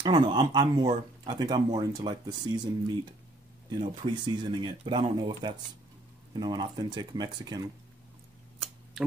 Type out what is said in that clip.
I don't know. I think I'm more into like the seasoned meat, you know, pre-seasoning it. But I don't know if that's, you know, an authentic Mexican. I